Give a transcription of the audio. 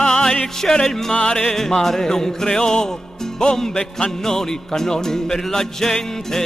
Il cielo e il mare, non creò bombe e cannoni, per la gente.